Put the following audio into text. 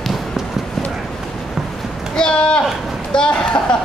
いやーだ。